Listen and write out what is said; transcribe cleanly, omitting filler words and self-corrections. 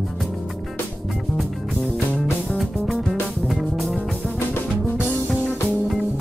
(no speech)